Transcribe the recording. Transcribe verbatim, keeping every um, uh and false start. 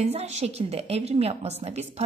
Benzer şekilde evrim yapmasına biz